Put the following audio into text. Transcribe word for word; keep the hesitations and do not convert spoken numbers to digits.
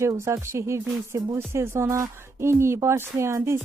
Uzak Şehir dizisi bu sezona en iyi başlayan dizi.